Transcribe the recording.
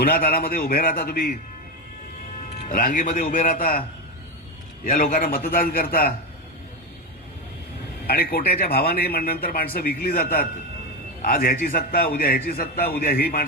उन्हातानामध्ये उभे राहता तुम्ही, रांगेमध्ये उभे राहता, या लोकांना मतदान करता आणि कोट्याच्या भावाने नंतर माणसं विकली जातात. आज ह्याची सत्ता, उद्या ह्याची सत्ता, उद्या ही माणसं.